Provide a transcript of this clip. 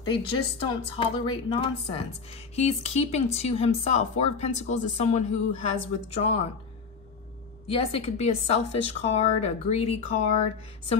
They just don't tolerate nonsense. He's keeping to himself. Four of Pentacles is someone who has withdrawn. Yes, it could be a selfish card, a greedy card, someone